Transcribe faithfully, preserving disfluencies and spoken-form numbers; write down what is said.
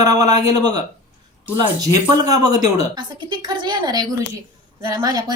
करावा लागेल बघ. तुला झेपल का बघ तेवढं? असा किती खर्च येणार आहे गुरुजी? जरा माझ्या.